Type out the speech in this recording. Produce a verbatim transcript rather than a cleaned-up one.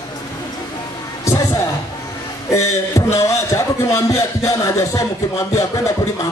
Sasa e, tunawacha hata ukimwambia kijana hajasoma, ukimwambia kwenda kulima.